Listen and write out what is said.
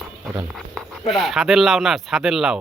ওঠান। সাদের লাউ না, ছাদের লাউ।